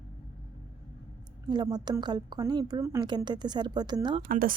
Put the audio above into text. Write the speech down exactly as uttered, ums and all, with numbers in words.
ఇలా మొత్తం కలుపుకొని ఇప్పుడు మనకి ఎంతైతే సరిపోతుందో అంత.